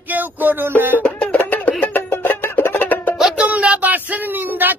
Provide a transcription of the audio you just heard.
কেউ করো না, ও তোমরা বাসের নিন্দা।